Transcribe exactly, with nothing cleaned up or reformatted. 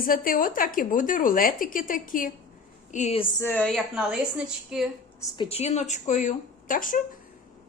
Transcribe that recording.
Зате отак і буде рулетики такі, із, як налиснички, з печіночкою. Так що.